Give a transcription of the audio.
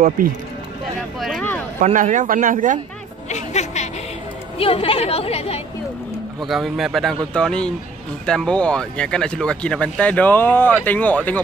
Api. Panas kan? Panas kan? Tiup baru nak tiup. Apa kami main Padang Kota ni, Intan bawa ingatkan nak celup kaki dalam pantai dok. Tengok.